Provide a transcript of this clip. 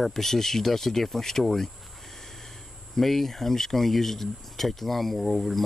Purposes, that's a different story. Me, I'm just going to use it to take the lawnmower over to my